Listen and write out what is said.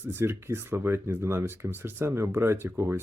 Зірки славетні з динамівськими серцями обирають якогось.